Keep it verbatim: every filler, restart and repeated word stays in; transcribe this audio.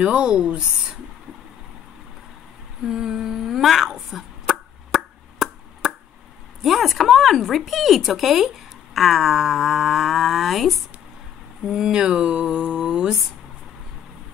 Nose. Mouth. Yes, come on, repeat, okay? Eyes, nose.